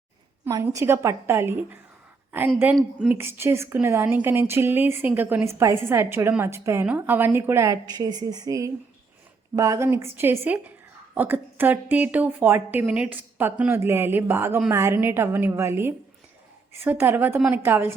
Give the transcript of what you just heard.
మంచిగా పట్టాలి. And then mix చేసుకున్న దాన్ని ఇంకా నేను చిల్లీస్ ఇంకా కొన్ని స్పైసెస్ యాడ్ చేయడం మర్చిపోయాను. అవన్నీ కూడా యాడ్ చేసేసి బాగా మిక్స్ చేసి ఒక 30 to 40 minutes పక్కన వదిలేయాలి. బాగా మ్యారినేట్ అవ్వనివ్వాలి. సో తర్వాత మనకు కావాల్సిన